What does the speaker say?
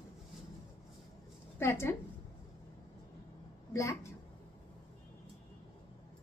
Pattern black.